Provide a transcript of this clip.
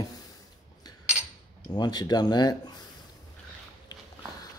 Once you've done that,